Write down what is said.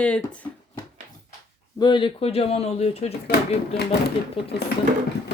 Evet. Böyle kocaman oluyor çocuklar Göktuğ'un basket potası.